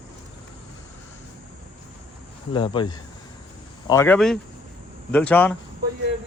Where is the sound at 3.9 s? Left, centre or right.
Centre.